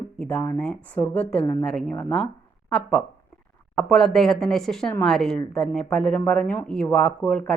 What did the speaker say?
ഇതാണ് സ്വർഗത്തിൽ നിന്നിറങ്ങി വന്ന അപ്പം. അപ്പോൾ അദ്ദേഹത്തിന്റെ ശിഷ്യന്മാരിൽ തന്നെ പലരും പറഞ്ഞു, ഈ വാക്കുകൾ.